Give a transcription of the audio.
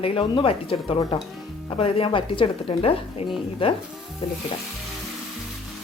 ഒന്ന് വറ്റിച്ചെടുത്തോളൂ കേട്ടോ. അപ്പോൾ ഇത് ഞാൻ വറ്റിച്ചെടുത്തിട്ടുണ്ട്. ഇനി ഇത് ഇതിലേക്കിടാം.